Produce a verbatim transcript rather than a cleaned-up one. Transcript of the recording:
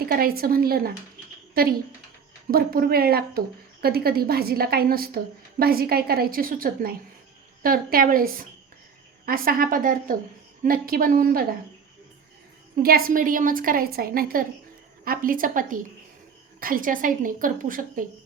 करायचं म्हणलं ना तरी भरपूर वेळ लागतो. कधी कधी भाजीला काही नसतं, भाजी काय करायची सुचत नाही, तर त्यावेळेस असा हा पदार्थ नक्की बनवून बघा. गॅस मिडियमच करायचा आहे, नाहीतर आपली चपाती खालच्या साईडने करपू शकते.